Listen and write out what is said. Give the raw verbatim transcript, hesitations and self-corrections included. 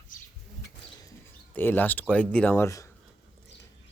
তো এই লাস্ট কয়েকদিন আমার।